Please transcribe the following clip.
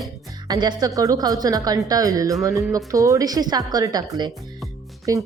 आणि जास्त कडू खाऊचो ना, कंटाळा येलेलो, म्हणून मग थोडीशी साखर टाकले.